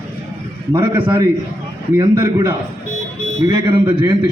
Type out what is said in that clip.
మరొకసారి మీ అందరికి కూడా వివేకానంద జయంతి.